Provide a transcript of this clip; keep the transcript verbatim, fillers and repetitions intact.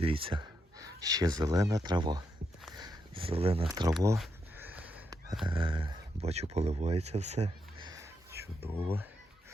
Дивіться, ще зелена трава. Зелена трава. Е, бачу, поливається все. Чудово.